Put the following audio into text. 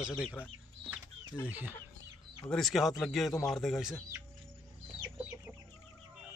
ऐसे देख रहा है। ये देखिए, अगर इसके हाथ लग गया तो मार देगा इसे।